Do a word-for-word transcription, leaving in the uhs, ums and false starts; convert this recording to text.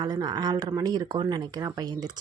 நாலு நாலரை மணி இருக்கும்னு நினைக்கிறேன். அப்போ எழுந்திரிச்சு.